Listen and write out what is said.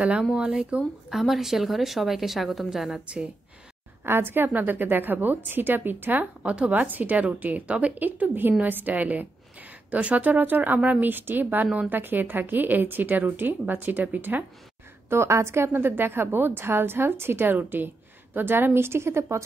আসসালামু আলাইকুম, আমার হেসেল ঘরে সবাইকে স্বাগতম জানাচ্ছি। আজকে আপনাদেরকে দেখাবো ছিটা পিঠা অথবা ছিটা রুটি, তবে একটু ভিন্ন স্টাইলে। তো সচরাচর আমরা মিষ্টি বা নোনতা খেয়ে থাকি এই ছিটা রুটি বা ছিটা পিঠা। তো আজকে আপনাদের দেখাবো ঝাল ঝাল ছিটা রুটি। তো যারা মিষ্টি খেতে পছন্দ